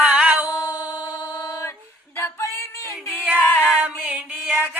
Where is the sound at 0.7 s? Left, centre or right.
Right.